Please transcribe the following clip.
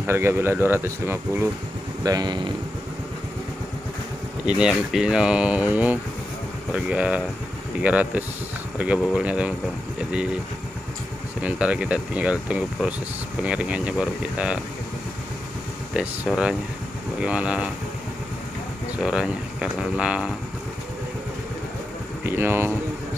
Harga bela 250, dan ini yang pino ungu harga 300 harga bobolnya teman-teman. Jadi sementara kita tinggal tunggu proses pengeringannya, baru kita tes suaranya, bagaimana suaranya, karena pino.